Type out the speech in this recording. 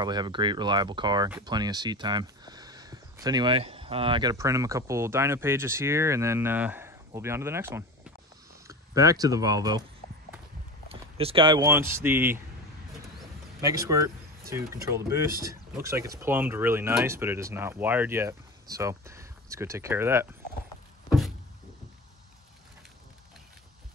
Probably have a great, reliable car, get plenty of seat time. So anyway, I got to print him a couple dyno pages here, and then we'll be on to the next one. Back to the Volvo. This guy wants the MegaSquirt to control the boost. Looks like it's plumbed really nice, but it is not wired yet. So let's go take care of that.